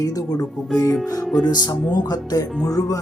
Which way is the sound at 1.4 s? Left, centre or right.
Left.